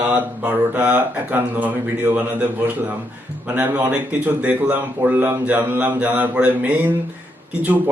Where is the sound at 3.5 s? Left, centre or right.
Right.